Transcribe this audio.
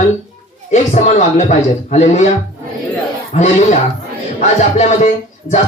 एक समान वागलं पाहिजे. Hallelujah, hallelujah. आज आपल्यामध्ये जास्त.